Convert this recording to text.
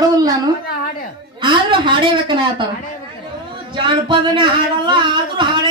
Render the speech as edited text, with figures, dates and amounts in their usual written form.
ನಾನು ಆದ್ರೂ ಹಾಡೇಬೇಕನ ಆತರ. ಜಾನಪದನೇ ಹಾಡಲ್ಲ, ಆದ್ರೂ ಹಾಡೇ.